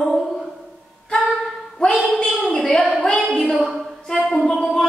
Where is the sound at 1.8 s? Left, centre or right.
Centre.